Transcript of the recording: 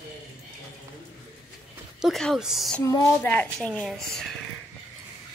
Look how small that thing is.